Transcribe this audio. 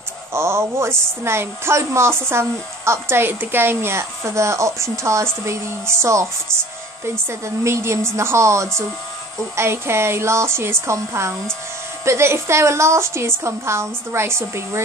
Oh, what is the name? Codemasters haven't updated the game yet for the option tyres to be the softs, but instead the mediums and the hards, or aka last year's compound. But if they were last year's compounds, the race would be